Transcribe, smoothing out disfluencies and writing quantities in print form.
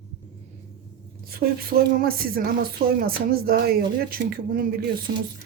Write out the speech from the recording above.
Soyup soymama sizin ama soymasanız daha iyi oluyor. Çünkü bunun biliyorsunuz.